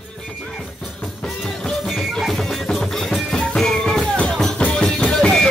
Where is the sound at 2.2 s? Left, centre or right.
Centre.